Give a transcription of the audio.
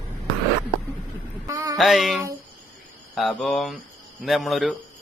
Hi. അപ്പോ ഇന്ന് നമ്മളൊരു